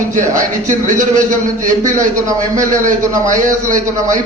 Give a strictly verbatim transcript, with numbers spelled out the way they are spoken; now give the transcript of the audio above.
నుంచి, ఆయన ఇచ్చిన రిజర్వేషన్ నుంచి ఎంపీలు అవుతున్నాం, ఎమ్మెల్యేలు అవుతున్నాం, ఐఏఎస్లు అవుతున్నాం.